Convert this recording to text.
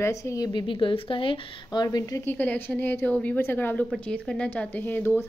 Dress है, ये baby girls का है और विंटर की कलेक्शन है। तो व्यूअर्स अगर आप लोग परचेज़ करना चाहते हैं, 2